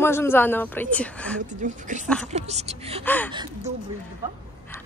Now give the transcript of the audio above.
Можем заново пройти. Мы вот идем по красной дорожке. Дубль 2.